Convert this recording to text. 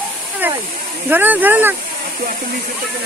ধরো না, ধরো না।